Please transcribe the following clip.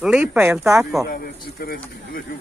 Lipa, je li tako?